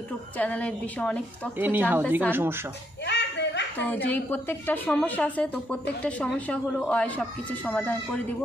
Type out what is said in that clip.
YouTube চ্যানেলের বিষয়ে অনেক তথ্য জানতে চান, সমস্যা, তো যেই প্রত্যেকটা সমস্যা আছে, তো প্রত্যেকটা সমস্যা হলো ওই সব কিছু সমাধান করে দিব।